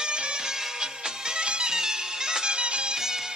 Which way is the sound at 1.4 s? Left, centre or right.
Right.